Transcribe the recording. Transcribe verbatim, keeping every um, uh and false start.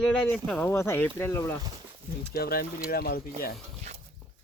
लेडा भाऊ असा हेपऱ्याला लवडा. इंस्टाग्राम बी लिहिला मारुतीच्या.